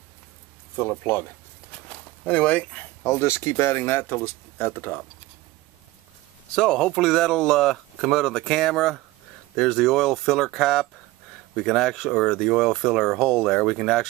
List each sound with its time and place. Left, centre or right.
0.7 s speech: left
1.7 s a sound: left
3.1 s speech: left
6.5 s speech: centre